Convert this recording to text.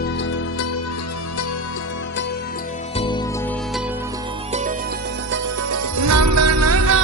नांदण.